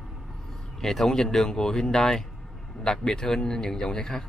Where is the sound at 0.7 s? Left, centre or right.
Centre.